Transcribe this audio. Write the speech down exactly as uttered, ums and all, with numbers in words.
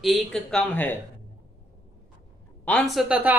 एक कम है। अंश तथा।